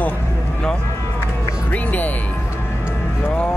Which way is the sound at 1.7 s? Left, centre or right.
Left.